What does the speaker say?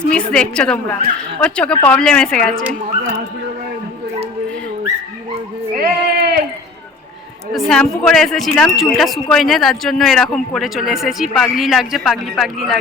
Miss দেখছো তোমরা, ওর চোখে প্রবলেম এসে গেছে। তো শ্যাম্পু করে এসেছিলাম, চুলটা শুকোয় না, তার জন্য এরকম করে চলে এসেছি। পাগলি লাগছে, পাগলি পাগলি লাগছে।